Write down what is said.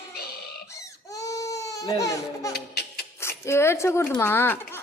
లేదు లేదు లేదు. ఏడ్చకూడదుమా.